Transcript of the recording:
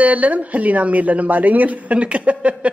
የለንም፣ ህሊናም የለንም አለኝ።